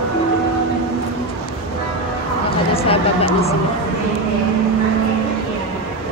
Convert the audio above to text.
Nasa baba na sila.